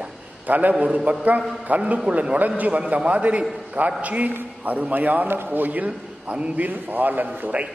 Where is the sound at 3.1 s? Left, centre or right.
Right.